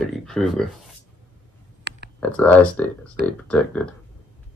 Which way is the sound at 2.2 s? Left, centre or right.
Centre.